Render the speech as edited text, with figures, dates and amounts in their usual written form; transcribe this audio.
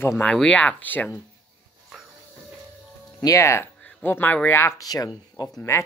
For my reaction. Yeah, with my reaction of